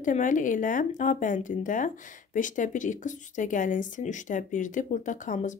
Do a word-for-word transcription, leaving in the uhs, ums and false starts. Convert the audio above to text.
Deməli, elə A bəndində beşdə bir x üstə gəlinsin üçdə birdir. Burada k-mız